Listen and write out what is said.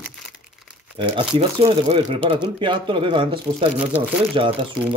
Attivazione: dopo aver preparato il piatto, la bevanda spostare in una zona soleggiata su un